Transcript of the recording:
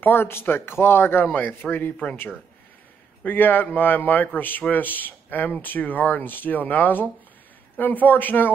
Parts that clog on my 3D printer. We got my MicroSwiss M2 hardened steel nozzle. Unfortunately,